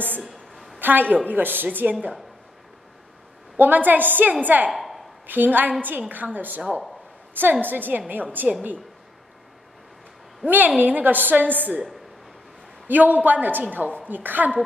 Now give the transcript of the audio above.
死，它有一个时间的。我们在现在平安健康的时候，正知见没有建立，面临那个生死攸关的尽头，你看不。